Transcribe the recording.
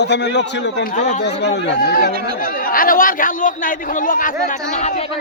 প্রথমে লোক ছিল কম তো, 10-12 জন, এই কারণে। আরে ওর ঘাল লোক নাই, এদিকে কোনো লোক আসবে না, কিন্তু।